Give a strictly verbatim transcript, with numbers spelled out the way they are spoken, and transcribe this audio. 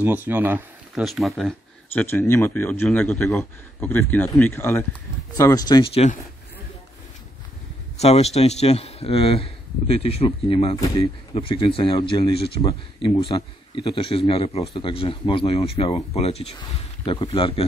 Wzmocniona, też ma te rzeczy, nie ma tutaj oddzielnego tego pokrywki na tłumik, ale całe szczęście, całe szczęście yy, tutaj tej śrubki nie ma takiej do przykręcenia oddzielnej, że trzeba imbusa, i to też jest w miarę proste, także można ją śmiało polecić jako pilarkę.